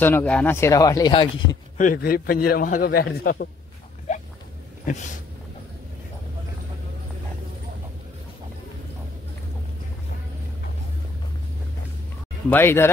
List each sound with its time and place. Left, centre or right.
0.0 s speech: centre
1.8 s a man's voice: left
4.9 s a man's voice: left
12.4 s speech: centre